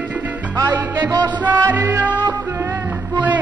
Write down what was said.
Hay que gozar lo que puede.